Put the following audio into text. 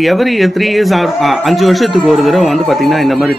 Every 3 years 5 வருஷத்துக்கு ஒரு தடவை வந்து பார்த்தீங்கன்னா இந்த மாதிரி.